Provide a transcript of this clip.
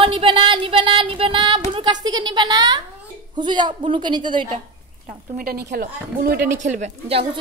নিবে না, নিবে না, নিবে না, বুনুর কাছ থেকে নিবে না। হুসু যাও, বুনুকে নিতে দাও এটা। তুমি এটা নিয়ে খেলো, বুনু এটা নিয়ে খেলবে, যাও হুসু।